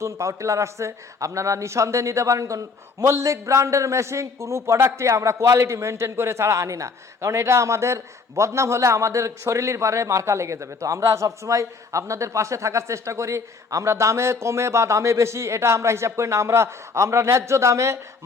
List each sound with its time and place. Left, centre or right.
0.0 s speech: right